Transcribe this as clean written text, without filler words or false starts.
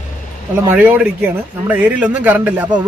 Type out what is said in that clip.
നല്ല മഴയോടെ ഇരിക്കുകയാണ്. നമ്മുടെ ഏരിയയിലൊന്നും കറണ്ടില്ല. അപ്പോൾ.